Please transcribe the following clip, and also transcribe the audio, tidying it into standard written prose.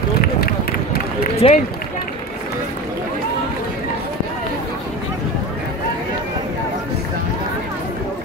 Cenk.